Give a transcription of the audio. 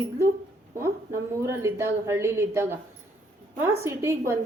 ಇದ್ಲು ನಮ್ಮೂರಲ್ಲಿದ್ದಾಗ, ಹಳ್ಳೀಲಿದ್ದಾಗ. ಅಪ್ಪ ಸಿಟಿಗೆ ಬಂದು.